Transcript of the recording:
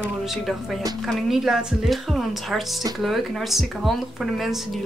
Dus ik dacht van ja, kan ik niet laten liggen, want hartstikke leuk en hartstikke handig voor de mensen die